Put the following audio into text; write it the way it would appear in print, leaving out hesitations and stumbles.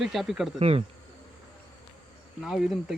ಕ್ಯಾಪಿ ಕಟ್ತದೆ. ನಾವು ಇದನ್ನ.